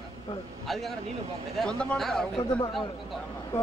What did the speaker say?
அதுக்காக நீங்களும் போக முடியாது. சொந்தமான சொந்தமா. சொந்தம்.